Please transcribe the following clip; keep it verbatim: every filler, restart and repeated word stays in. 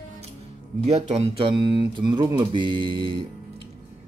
Dia concon cenderung lebih.